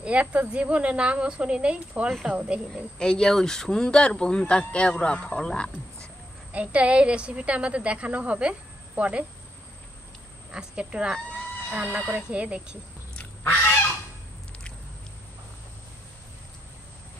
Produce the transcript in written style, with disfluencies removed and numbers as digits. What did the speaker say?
এত জীবনে নামও শুনি নেই, ফলটাও দেখি নেই। এই যে ওই সুন্দরবনটা কেওড়া ফল আনছে। এই রেসিপিটা আমাদের দেখানো হবে পরে, আজকে একটু রান্না করে খেয়ে দেখি।